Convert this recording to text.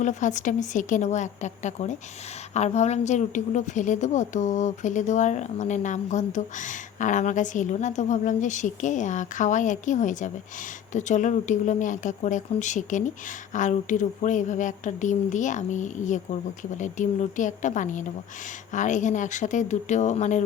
ফার্স্টে আমি সেঁকে নেবো একটা একটা করে। আর ভাবলাম যে রুটিগুলো ফেলে দেবো, তো ফেলে দেওয়ার মানে নামগন্ধ আর আমার কাছে এলো না, তো ভাবলাম যে সেঁকে খাওয়াই আর কি হয়ে যাবে। তো চলো রুটিগুলো আমি এক এক করে এখন সেঁকে নিই। আর রুটির উপরে এভাবে একটা ডিম দিয়ে আমি ইয়ে করবো, কী বলে, ডিম রুটি একটা বানিয়ে নেবো। আর এখানে একসাথে দুটো মানে।